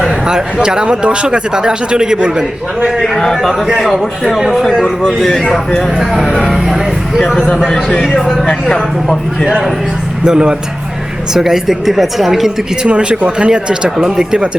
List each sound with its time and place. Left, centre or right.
0.3 s speech: centre
3.0 s a man's voice: centre
3.7 s a woman's voice: centre
3.9 s a man's voice: centre
4.4 s a woman's voice: centre
4.6 s a man's voice: centre
7.5 s a woman's voice: centre
8.4 s a man's voice: centre
10.2 s a woman's voice: centre
12.9 s speech: right